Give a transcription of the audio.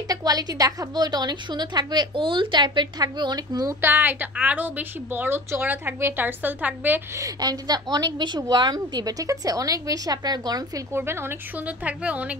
একটা কোয়ালিটি দেখাবো, এটা অনেক সুন্দর থাকবে, ওল টাইপের থাকবে, অনেক মোটা, এটা আরো বেশি বড় চড়া থাকবে, টার্সেল থাকবে, এন্ড এটা অনেক বেশি ওয়ার্ম দিবে, ঠিক আছে? অনেক বেশি আপনারা গরম ফিল করবেন, অনেক সুন্দর থাকবে, অনেক।